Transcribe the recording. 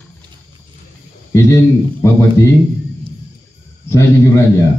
Izin Pak Bupati, saya jujur aja.